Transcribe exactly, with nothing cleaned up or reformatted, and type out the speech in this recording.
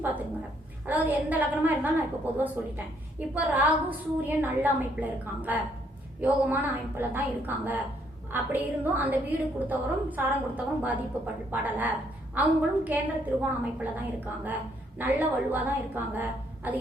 பார்த்துக்குங்க. அதாவது எந்த லக்னமா இருந்தாலும் நான் இப்போ பொதுவாக சொல்லிட்டேன். இப்போ ராகு சூரியன் நல்ல அமைப்புல இருக்காங்க, யோகமான அமைப்புல தான் இருக்காங்க. அப்படி இருந்தும் அந்த வீடு கொடுத்தவரும் சாரம் கொடுத்தவரும் பாதிப்பு படலை. அவங்களும் கேந்திர திருகோண அமைப்புல தான் இருக்காங்க, நல்ல வலுவாக தான் இருக்காங்க. அது.